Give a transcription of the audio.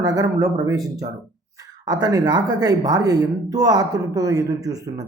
నగరంలో ప్రవేశించాడు. అతని రాకకై భార్య ఎంతో ఆతృతతో ఎదురు చూస్తున్నది.